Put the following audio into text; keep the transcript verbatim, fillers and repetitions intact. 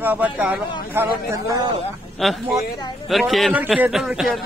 เราประจารค่ารถเทรลเลอร์ หมด รถเคน รถเคนรถเคน